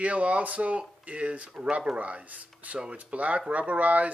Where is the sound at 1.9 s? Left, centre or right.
Right.